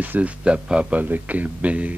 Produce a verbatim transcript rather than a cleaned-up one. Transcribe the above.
This is the public image.